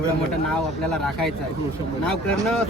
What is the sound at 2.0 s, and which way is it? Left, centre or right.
Speech, centre.